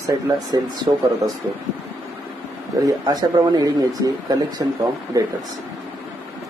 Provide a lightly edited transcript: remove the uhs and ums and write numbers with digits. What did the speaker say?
साईडला sales show करत असतो. तर अशाप्रमाणे हेडिंग घ्यायची, collection from debtors.